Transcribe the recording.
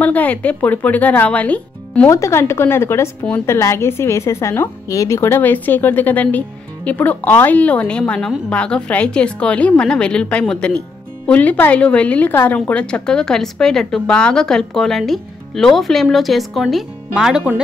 నార్మల్గా అయితే పొడి పొడిగా రావాలి. మూత కంటుకున్నది కూడా స్పూన్తో లాగేసి వేసేసాను. ఏది కూడా వేస్ట్ చేయకూడదు కదండి. ఇప్పుడు ఆయిల్లోనే మనం బాగా ఫ్రై చేసుకోవాలి మన వెల్లుల్లిపాయ ముద్దని. ఉల్లిపాయలు వెల్లుల్లి కారం కూడా చక్కగా కలిసిపోయేటట్టు బాగా కలుపుకోవాలండి. లో ఫ్లేమ్లో చేసుకోండి, మాడకుండా.